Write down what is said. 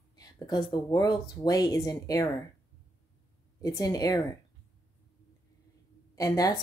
Because the world's way is in error. It's in error. And that's